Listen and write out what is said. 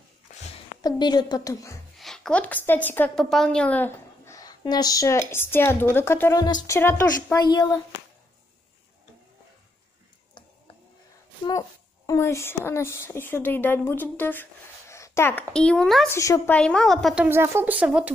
Подберет потом. Вот, кстати, как пополнела наша стеатода, которая у нас вчера тоже поела. Ну, она еще доедать будет даже. Так, и у нас еще поймала потом Зоофобуса вот.